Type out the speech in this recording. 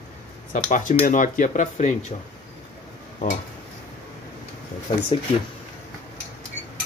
Essa parte menor aqui é pra frente, ó. Ó. Vai fazer isso aqui.